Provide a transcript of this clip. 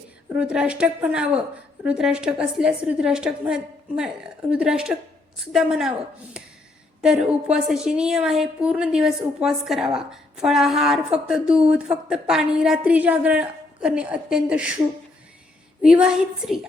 रुद्राष्टक म्हणावं. रुद्राष्टक असल्यास रुद्राष्टकसुद्धा म्हणावं. तर उपवासाचे नियम आहे, पूर्ण दिवस उपवास करावा, फळाहार, फक्त दूध, फक्त पाणी, रात्री जागरण करणे अत्यंत शुभ. विवाहित स्त्री.